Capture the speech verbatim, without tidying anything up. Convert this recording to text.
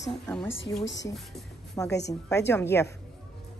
А мы с Юсей в магазин. Пойдем, Ев.